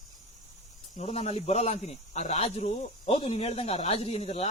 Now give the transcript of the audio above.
ನೋಡು, ನಾನು ಅಲ್ಲಿ ಬರಲ್ಲ ಅಂತೀನಿ. ಆ ರಾಜರು, ಹೌದು, ನೀನ್ ಹೇಳ್ದಂಗೆ ಆ ರಾಜರು ಏನಿದಾರಲ್ಲ.